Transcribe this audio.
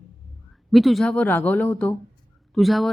मी तुझ्यावर रागावलो होतो. तुझ्यावर.